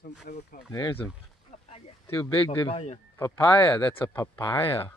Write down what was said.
There's them. Too big to papaya. That's a papaya.